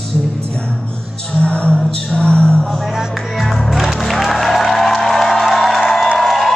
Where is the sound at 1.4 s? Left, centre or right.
Left.